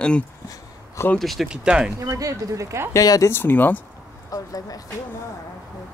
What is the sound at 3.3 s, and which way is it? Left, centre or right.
Speech, left.